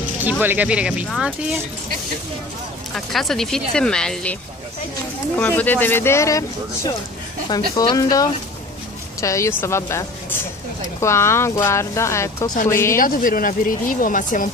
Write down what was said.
Chi vuole capire capisce. A casa di Fizz e Melli. Come potete vedere, qua in fondo, cioè io sto, vabbè. Qua, guarda, ecco Ci hanno qui. invitato per un aperitivo, ma siamo un